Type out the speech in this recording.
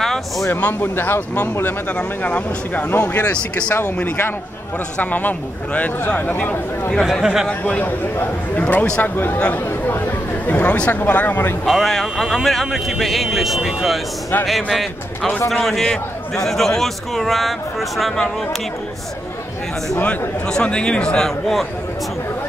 House. Oye, Mambo in the house. Mambo le mete también a la música. No quiere decir que sea dominicano, por eso se llama Mambo. Pero él, tú sabes, latino, tírate algo ahí. Improvisa algo ahí, dale. Improvisa algo para la cámara ahí. All right, I'm gonna keep it English because, hey man, I was thrown here. This is the old school rhyme. First rhyme I wrote, peoples. Dale, go ahead. Throw something in English. One, two.